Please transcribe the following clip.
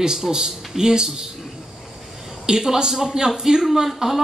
Kristus Yesus. Itulah sebabnya firman Allah.